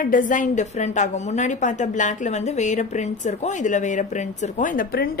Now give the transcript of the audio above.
Design different ஆகும். முன்னாடி பார்த்த பிளாக்ல வந்து வேற பிரிண்ட்ஸ் இருக்கும், இதுல வேற பிரிண்ட்ஸ் இருக்கும். இந்த பிரிண்ட்.